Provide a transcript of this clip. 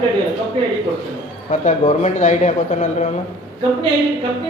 Company ID ಕೊಡ್ತೇನೆ. ಮತ್ತು ಗೌರ್ಮೆಂಟ್ದು ID ಹಾಕೋತಾನಲ್ರಿ ಅವನು. Company ID, company.